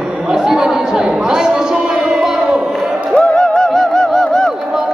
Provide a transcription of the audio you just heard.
Спасибо, диджей. Дайте шум этому батлу.